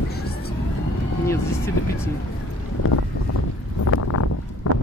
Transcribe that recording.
Нет, с 10 до 5.